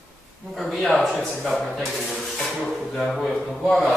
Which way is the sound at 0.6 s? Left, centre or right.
Centre.